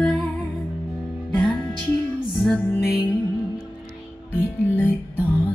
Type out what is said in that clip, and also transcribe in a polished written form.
Đàn chim giật mình biết lời tỏ.